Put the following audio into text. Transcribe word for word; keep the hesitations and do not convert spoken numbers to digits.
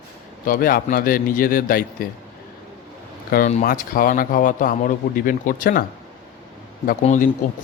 তবে আপনাদের নিজেদের দায়িত্বে, কারণ মাছ খাওয়া না খাওয়া তো আমার ওপর ডিপেন্ড করছে না, বা কোনো দিন।